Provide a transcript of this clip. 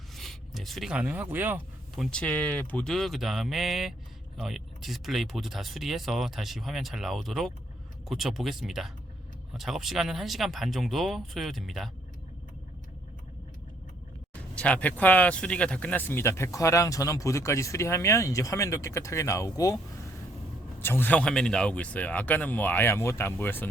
네, 수리 가능하고요. 본체 보드, 그 다음에 디스플레이 보드 다 수리해서 다시 화면 잘 나오도록 고쳐 보겠습니다. 작업 시간은 1시간 반 정도 소요됩니다. 자, 백화 수리가 다 끝났습니다. 백화랑 전원 보드까지 수리하면 이제 화면도 깨끗하게 나오고 정상 화면이 나오고 있어요. 아까는 뭐 아예 아무것도 안 보였었는데.